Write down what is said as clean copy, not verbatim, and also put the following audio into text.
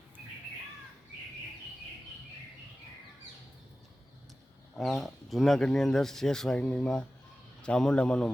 આ જુનાગઢની અંદર શેષ વાહિનીમાં ચામુંડામાનું.